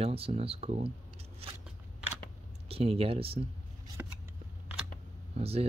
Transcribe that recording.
Johnson, that's a cool one. Kenny Gattison. Isaiah.